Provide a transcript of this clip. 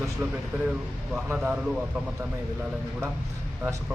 దృష్టిలో పెట్టుకుని వాహనదారులు అప్రమత్తమై వెళ్ళాలని కూడా రాష్ట్ర.